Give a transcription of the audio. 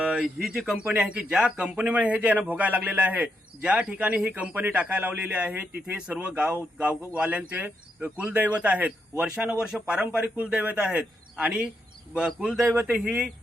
ही जी company आहे की ज्या कंपनीमुळे हे जे आहे ना भोगायला लागलेलं आहे, ज्या ठिकाणी ही कंपनी टाकायला लावलेली आहे तिथे सर्व गाववाल्यांचे कुलदैवत आहेत, वर्षानुवर्ष पारंपरिक कुलदैवत आहेत आणि कुलदैवत ही.